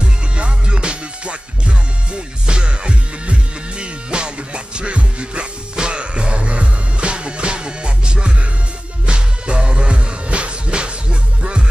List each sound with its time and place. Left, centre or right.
0.0 s music: right